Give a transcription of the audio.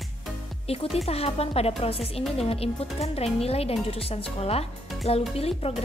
Ikuti tahapan pada proses ini dengan inputkan rank nilai dan jurusan sekolah, lalu pilih program.